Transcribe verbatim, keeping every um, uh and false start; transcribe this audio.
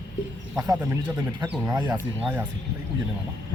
ပါခတမီနီကြတဲ့တစ်ဖက်ကိုငါးရာစီငါးရာစီအဲ့ဥယျာဉ်ထဲမှာနော်။